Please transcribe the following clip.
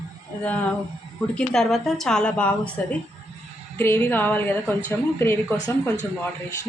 ఉడికిన తర్వాత చాలా బాగా వస్తుంది. గ్రేవీ కావాలి కదా కొంచెము, గ్రేవీ కోసం కొంచెం వాటర్ వేసిన.